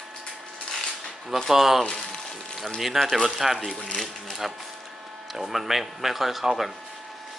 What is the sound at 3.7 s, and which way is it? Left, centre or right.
Speech, left.